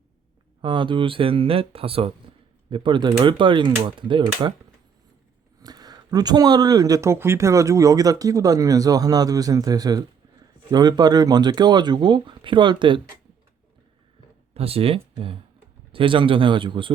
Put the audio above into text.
하나, 둘, 셋, 넷, 다섯. 몇 발이다? 10발인 것 같은데, 10발? 그리고 총알을 이제 더 구입해가지고 여기다 끼고 다니면서 하나, 둘, 셋, 넷, 다섯, 10발을 먼저 껴가지고 필요할 때 다시, 예, 재장전 해가지고.